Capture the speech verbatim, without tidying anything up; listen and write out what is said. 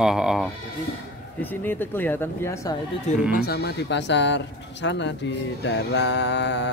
Oh, oh. Nah, jadi di sini itu kelihatan biasa, itu di rumah Hmm. sama di pasar sana di daerah.